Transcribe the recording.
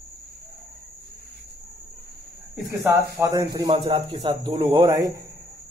इसके साथ father Anthony मानसरात के साथ दो लोग और आए।